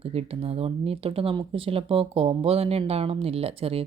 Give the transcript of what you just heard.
കിട്ടുന്നത്. അതുകൊണ്ട് ഇനി തൊട്ട് നമുക്ക് ചിലപ്പോൾ കോംബോ തന്നെ ഉണ്ടാവണം എന്നില്ല. ചെറിയ.